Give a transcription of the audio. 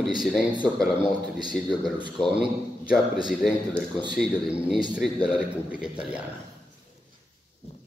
Di silenzio per la morte di Silvio Berlusconi, già Presidente del Consiglio dei Ministri della Repubblica Italiana.